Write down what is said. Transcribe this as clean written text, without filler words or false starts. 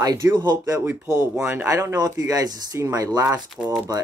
I do hope that we pull one. I don't know if you guys have seen my last pull, but